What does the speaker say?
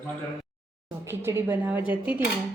ખીચડી બનાવવા જતી હતી ને.